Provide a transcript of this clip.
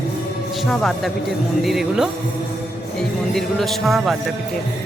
সব আদ্যাপীঠের মন্দির এগুলো, এই মন্দিরগুলো সব আদ্যাপীঠের।